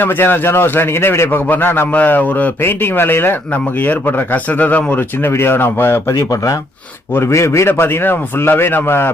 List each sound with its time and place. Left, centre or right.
0.0 s a man's voice: left
1.9 s speech: left
2.6 s a man's voice: left
4.9 s a man's voice: left
6.1 s speech: left
7.1 s speech: left
7.7 s a man's voice: left